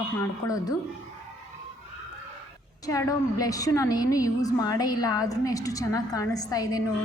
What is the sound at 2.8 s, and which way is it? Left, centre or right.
A woman's voice, centre.